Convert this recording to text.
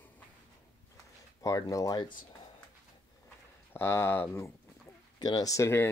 Pardon the lights. Gonna sit here